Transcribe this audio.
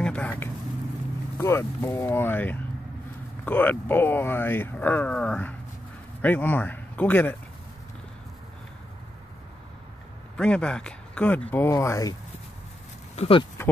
Bring it back. Good boy. Good boy. Urgh. Ready? One more. Go get it. Bring it back. Good boy. Good boy.